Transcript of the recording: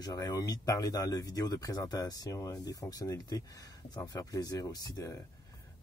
J'aurais omis de parler dans la vidéo de présentation des fonctionnalités. Ça va me faire plaisir aussi de